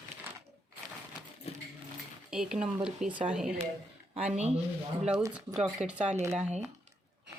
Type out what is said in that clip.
एक number piece आहे आणि ब्लाऊज ब्रॉकेटचा आलेला आहे.